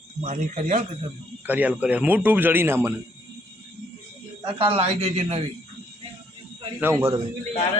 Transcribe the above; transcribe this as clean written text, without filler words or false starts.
મારી કરી આલ કે તમે. કરી આલ, કરી આલ. હું ટૂંક જડી ના મને. આ કાલ લાવી દેજે નવી. ના ઊંઘો તમે. તારે.